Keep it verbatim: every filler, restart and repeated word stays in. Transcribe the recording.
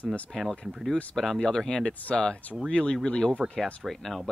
Than this panel can produce, but on the other hand, it's, uh, it's really, really overcast right now. But